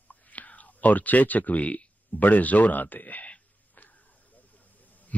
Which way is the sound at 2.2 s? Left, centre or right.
Left.